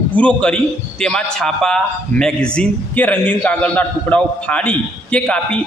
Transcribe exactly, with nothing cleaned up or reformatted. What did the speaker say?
પૂરો કરી તેમાં છાપા, મેગેઝિન કે રંગીન કાગળના ટુકડાઓ ફાડી કે કાપી.